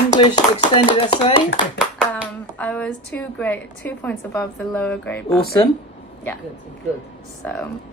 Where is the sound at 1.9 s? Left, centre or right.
Centre.